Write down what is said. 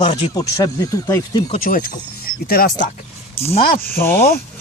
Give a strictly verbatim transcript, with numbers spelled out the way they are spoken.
Bardziej potrzebny tutaj w tym kociołeczku. I teraz tak, na to.